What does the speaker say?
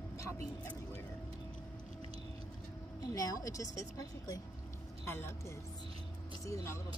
Popping everywhere. And now it just fits perfectly. I love this. It's even a little.